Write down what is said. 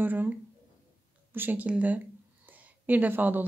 Bu şekilde bir defa